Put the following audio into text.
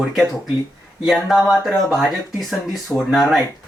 थोडक्यात हुकली. यंदा मात्र भाजप ती संधी सोडणार नाहीत.